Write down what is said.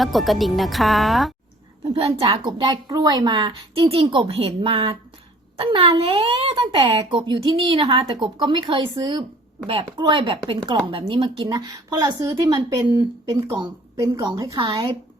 และกดกระดิ่งนะคะ เพื่อนๆจ๋ากบได้กล้วยมา จริง ๆ กบเห็นมา ตั้งนานแล้วตั้งแต่กบอยู่ที่นี่นะคะ แต่กบก็ไม่เคยซื้อแบบกล้วยแบบเป็นกล่องแบบนี้มากินนะเพราะเราซื้อที่มันเป็นกล่องคล้ายๆ